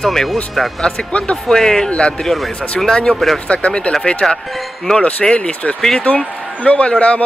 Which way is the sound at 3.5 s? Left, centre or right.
Left.